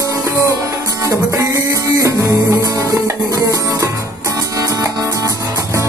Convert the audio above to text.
Kapatid.